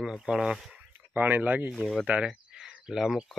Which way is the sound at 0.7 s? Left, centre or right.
Right.